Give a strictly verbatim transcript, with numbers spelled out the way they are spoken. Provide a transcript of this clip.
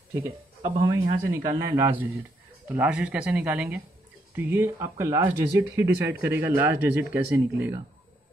ठीक है, अब हमें यहाँ से निकालना है लास्ट डिजिट। तो लास्ट डिजिट कैसे निकालेंगे? तो ये आपका लास्ट डिजिट ही डिसाइड करेगा लास्ट डिजिट कैसे निकलेगा।